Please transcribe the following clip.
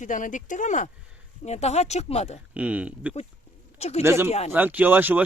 Fidanı diktik ama daha çıkmadı. Bu çıkacak Ne zaman yani. Sanki yavaş yavaş.